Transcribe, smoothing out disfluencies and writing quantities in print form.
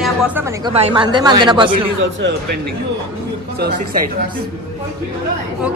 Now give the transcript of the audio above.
यहाँ बस्छ भनेको भाइ मान्दै मान्दैन बस्नु। Is also pending. So 6 items.